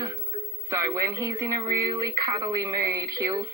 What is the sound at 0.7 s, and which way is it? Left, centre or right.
Speech, right.